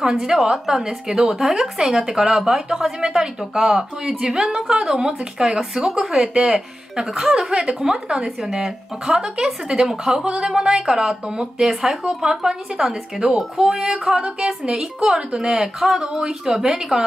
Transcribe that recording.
感じではあったんですけど、大学生になってからバイト始めたりとか、そういう自分のカードを持つ機会がすごく増えて、なんかカード増えて困ってたんですよね。カードケースってでも買うほどでもないからと思って財布をパンパンにしてたんですけど、こういうカードケースね、1個あるとね、カード多い人は便利かな。